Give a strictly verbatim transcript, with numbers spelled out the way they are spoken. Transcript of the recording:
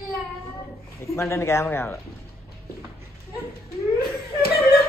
ඉක්මනට එන්න කෑම ගෙනල්ලා.